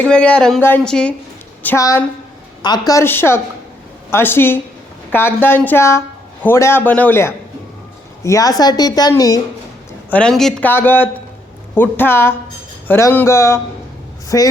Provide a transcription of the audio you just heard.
वेगवेगळ्या रंगांची छान आकर्षक अशी कागदांच्या होड्या बनवल्या. यासाठी त्यांनी रंगीत कागद, पुठ्ठा, रंग.